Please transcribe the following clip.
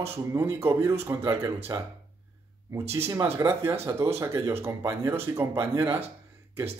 Un único virus contra el que luchar. Muchísimas gracias a todos aquellos compañeros y compañeras que